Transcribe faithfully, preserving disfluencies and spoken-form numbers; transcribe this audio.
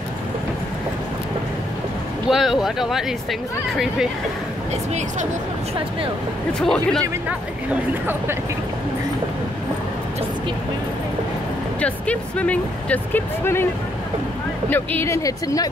Whoa, I don't like these things, they're creepy. It's weird, it's like walking on a treadmill. It's walking on doing that, going that way. Just keep moving. Just keep swimming, just keep swimming. No eating here tonight.